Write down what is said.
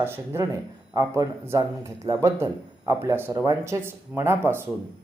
शासन निर्णय आपण जाणून घेतल्याबद्दल आपल्या सर्वांचेच मनापासून.